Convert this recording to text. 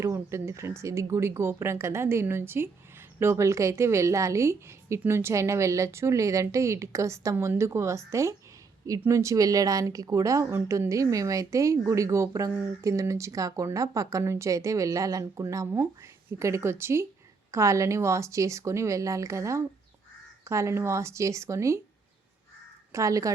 ఉంటుంది ఫ్రెండ్స్. ఇది గుడి గోపురం కదా, దీని నుంచి లోపలికి అయితే వెళ్ళాలి. ఇటు నుంచి అయినా వెళ్ళొచ్చు, లేదంటే ఇటు కాస్త ముందుకు వస్తే ఇటు నుంచి వెళ్ళడానికి కూడా ఉంటుంది. మేమైతే గుడి గోపురం కింద నుంచి కాకుండా పక్క నుంచి అయితే వెళ్ళాలనుకున్నాము. ఇక్కడికి వచ్చి కాళ్ళని వాష్ చేసుకొని వెళ్ళాలి కదా. కాళ్ళని వాష్ చేసుకొని కాళ్ళు.